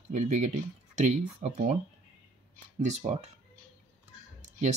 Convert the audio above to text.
We'll be getting 3 upon this part.